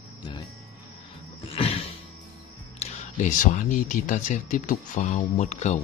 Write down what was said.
Đấy. Để xóa đi thì ta sẽ tiếp tục vào mật khẩu.